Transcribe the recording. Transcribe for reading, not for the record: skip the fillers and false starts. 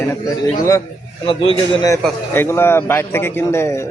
এগুলা না 2 কেজি নেয় 5। এগুলা বাইরে থেকে কিনলে।